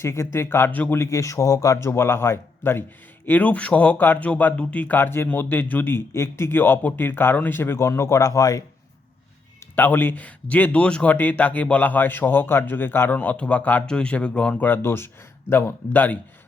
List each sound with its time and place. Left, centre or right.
0.0 s speech: left
0.9 s speech: left
3.2 s speech: centre; by 8.6 s left
9.7 s speech: left